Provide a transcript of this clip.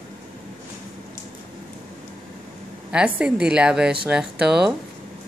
סינדי, לאבא יש ריח טוב.